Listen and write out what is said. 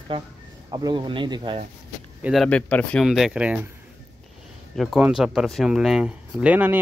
का आप लोगों को नहीं दिखाया। इधर अभी परफ्यूम देख रहे हैं, जो कौन सा परफ्यूम लें, लेना नहीं।